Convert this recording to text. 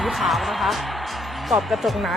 ขาวนะคะ กรอบกระจกหนา